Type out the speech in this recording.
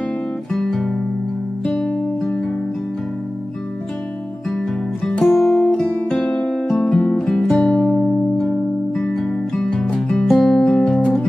(no speech)